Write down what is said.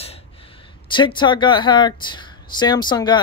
TikTok got hacked. Samsung got